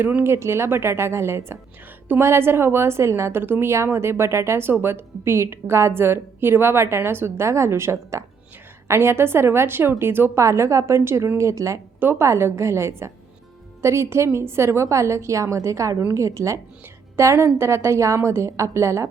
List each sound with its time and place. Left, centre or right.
0.0 s a woman's voice: right
0.3 s speech: right
3.4 s a woman's voice: right
10.3 s a woman's voice: right